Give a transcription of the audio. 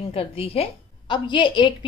कर दी है। अब ये एक